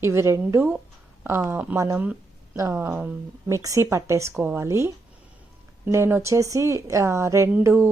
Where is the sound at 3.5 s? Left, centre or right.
Right.